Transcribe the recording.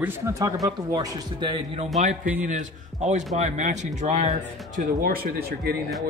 We're just going to talk about the washers today. And you know, my opinion is always buy a matching dryer to the washer that you're getting. That way.